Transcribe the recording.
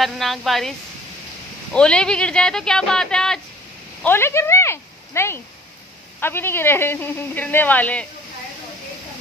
खतरनाक बारिश, ओले भी गिर जाए तो क्या बात है। आज ओले गिर रहे हैं? नहीं, अभी नहीं गिरे, गिरने वाले।